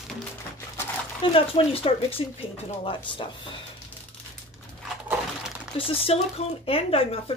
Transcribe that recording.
And that's when you start mixing paint and all that stuff. This is silicone and dimethicone.